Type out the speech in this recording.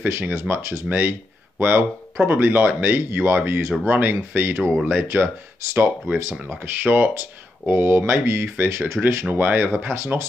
Fishing as much as me, well, probably like me, you either use a running feeder or ledger stopped with something like a shot, or maybe you fish a traditional way of a paternoster.